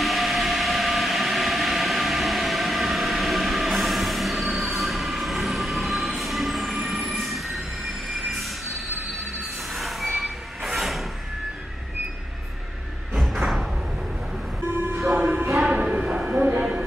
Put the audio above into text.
Dans le cadre de sa modernisation.